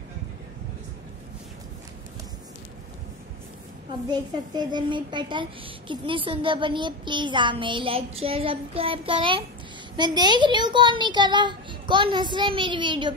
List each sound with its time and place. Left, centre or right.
4.1 s a woman's voice: centre